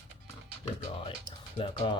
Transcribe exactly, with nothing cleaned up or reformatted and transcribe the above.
เรียบร้อย แล้วก็